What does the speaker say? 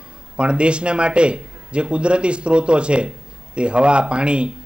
પણ દેશને માટે જે કુદરતી સ્ત્રોતો છે તે હવા, પાણી.